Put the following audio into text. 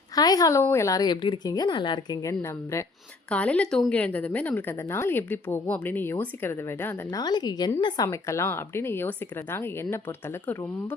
Hi, hello, எல்லாரும் எப்படி இருக்கீங்க? நல்லா இருக்கீங்கன்னு நம்புறேன். காலையில் தூங்கி எழுந்ததுமே நம்மளுக்கு அந்த நாள் எப்படி போகும் அப்படின்னு யோசிக்கிறத விட, அந்த நாளைக்கு என்ன சமைக்கலாம் அப்படின்னு யோசிக்கிறதாங்க என்னை பொறுத்தளவுக்கு ரொம்ப